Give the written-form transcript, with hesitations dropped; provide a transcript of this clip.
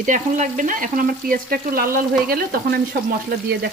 এটা এখন লাগবে না, এখন আমার পেঁয়াজটা একটু লাল লাল হয়ে গেলে তখন আমি সব মশলা দিয়ে।